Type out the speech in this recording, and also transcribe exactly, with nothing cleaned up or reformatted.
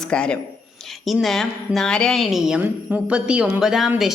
നമസ്കാരം. ഇന്ന് നാരായണീയം മുപ്പത്തി ഒമ്പതാം.